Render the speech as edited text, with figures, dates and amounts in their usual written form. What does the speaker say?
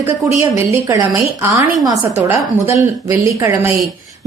இருக்கக்கூடிய வெள்ளிக்கிழமை ஆனி மாசத்தோட முதல் வெள்ளிக்கிழமை.